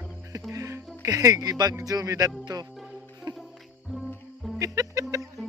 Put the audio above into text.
Kay gibagyo mi dadto.